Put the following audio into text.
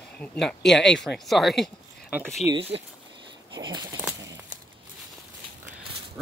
No, yeah, A-frame. Sorry. I'm confused.